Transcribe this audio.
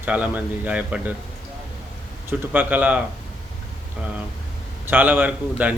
చాలామంది గాయపడ్డారు. చుట్టుపక్కల చాలా వరకు దాన్ని.